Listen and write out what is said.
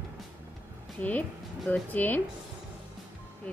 फिर 2 चेन, फिर।